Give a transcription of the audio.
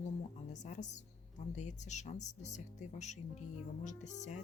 Але зараз вам дається шанс досягти вашої мрії. Ви можете сяяти.